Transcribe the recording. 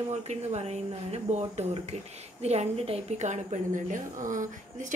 Orchid എന്ന് പറയുന്നതാണ് boat orchid. ഇത് രണ്ട് ടൈപ്പിൽ കാണപ്പെടുന്നുണ്ട്. ഇത്.